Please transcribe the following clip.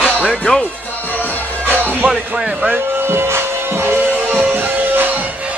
Let go. Money Clan, baby.